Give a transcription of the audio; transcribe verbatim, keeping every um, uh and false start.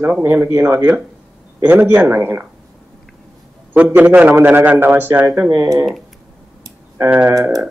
නමක් මෙහෙම කියනවා කියලා. එහෙම කියන්නම් එහෙනම්. පුද්ගලිකව නම දැනගන්න අවශ්‍ය අයට මේ.